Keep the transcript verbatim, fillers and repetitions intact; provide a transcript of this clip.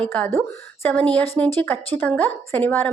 కాదు, seven years నుంచి ఖచ్చితంగా శనివారం.